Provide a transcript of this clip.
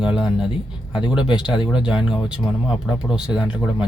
అన్నది. అది కూడా బెస్ట్, అది కూడా జాయిన్ కావచ్చు మనము. అప్పుడప్పుడు వస్తే దాంట్లో కూడా.